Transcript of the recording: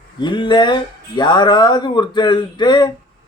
இல்லை யாராவது ஒருத்தர்கிட்ட.